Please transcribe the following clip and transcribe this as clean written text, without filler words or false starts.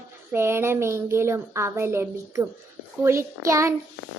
വേണമെങ്കിലും അവ ലഭിക്കും. കുളിക്കാൻ.